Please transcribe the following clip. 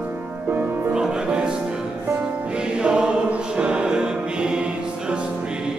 From a distance, the ocean meets the stream.